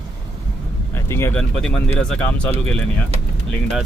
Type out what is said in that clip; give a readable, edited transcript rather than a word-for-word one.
I think या गणपती मंदिराचं काम चालू केलं नाही या लिंगडा.